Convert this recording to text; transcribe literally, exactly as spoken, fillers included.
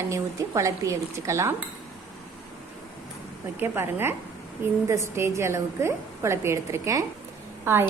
தண்ணி ஊற்றி குழப்பி வச்சுக்கலாம். ஓகே, பாருங்கள், இந்த ஸ்டேஜ் அளவுக்கு குழப்பி எடுத்திருக்கேன்.